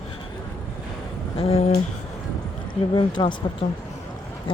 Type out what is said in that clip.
Любым транспортом.